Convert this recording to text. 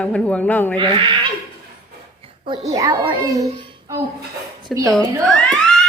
เพิ่นห่วงน้องเลยกัน โออีเอาโออี เอา ชุดโต เปียกเลยลูก